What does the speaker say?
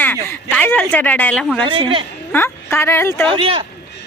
काय झालं रडायला मगाशी? हा, का रडतो?